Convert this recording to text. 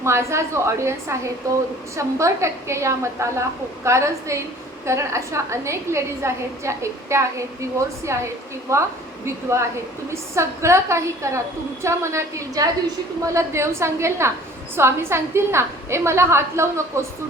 माझा जो ऑडियन्स आहे तो 100% या मताला होकारच देईल, कारण अशा अनेक लेडीज आहेत ज्या एकट्या आहेत, डिवोर्सी आहेत किंवा विधवा आहेत. तुम्ही सगळं काही करा, तुमच्या मनातील ज्या दिवशी तुम्हाला देव सांगेल ना, स्वामी सांगतील ना, ए मला हात लावू नकोस तू.